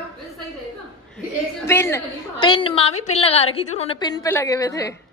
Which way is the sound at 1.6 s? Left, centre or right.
Centre.